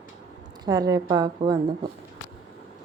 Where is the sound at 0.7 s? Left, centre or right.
Centre.